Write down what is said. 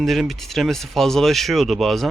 Bir titremesi fazlalaşıyordu bazen.